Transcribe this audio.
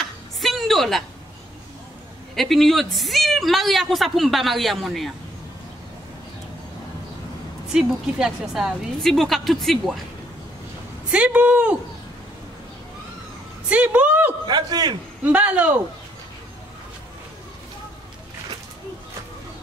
5 dola. Epi nou yo di Maria konsa pou m ba Maria monnen an. Ti Bouk ki fè aksyon sa a wi. Ti Bouk ak tout ti bwa. Ti Bouk! Ti Bouk! Nadine! M pale w.